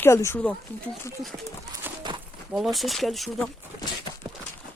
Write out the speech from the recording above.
Geldi şuradan. Dur dur dur dur. Vallahi ses geldi şuradan.